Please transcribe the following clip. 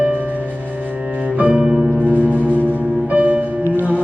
(no speech)